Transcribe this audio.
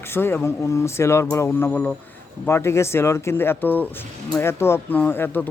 টেকসই এবং সেলোয়ার বলো, ওড়না বলো, বাটিকের সেলোয়ার কিন্তু এত এত আপনার এত।